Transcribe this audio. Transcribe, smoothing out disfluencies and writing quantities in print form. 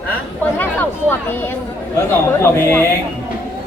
คนแค่2 ขวบเอง เออ2 ขวบเอง